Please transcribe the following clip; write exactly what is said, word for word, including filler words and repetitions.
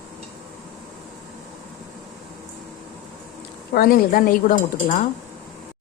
குழந்தைங்களுக்கு தான் நெய் கூட கொடுத்துக்கலாம்.